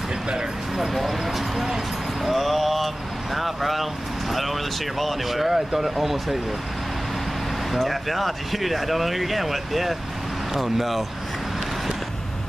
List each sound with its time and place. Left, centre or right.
0.9 s vehicle: centre
2.2 s a sound: centre
3.3 s speech: centre
7.8 s speech: centre